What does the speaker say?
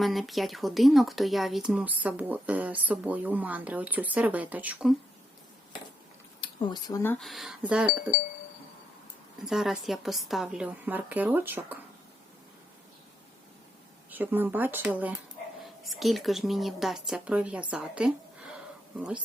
Мене 5 годинок, то я візьму з собою у мандри оцю серветочку. Ось вона. Зараз я поставлю маркерочок, щоб ми бачили, скільки ж мені вдасться пров'язати. Ось.